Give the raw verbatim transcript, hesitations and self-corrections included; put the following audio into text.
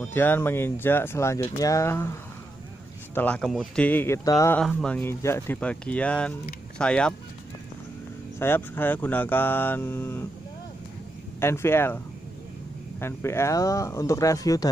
Kemudian menginjak selanjutnya setelah kemudi kita menginjak di bagian sayap. Sayap saya gunakan N V L. N V L untuk review.